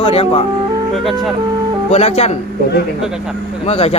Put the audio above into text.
อหยังเกาะ เพอร์คัชชั่น เปอร์คัชชั่น เมื่อกระชัน เมื่อกระชัน